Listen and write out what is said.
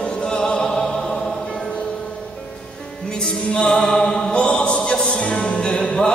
Mis manos ya son de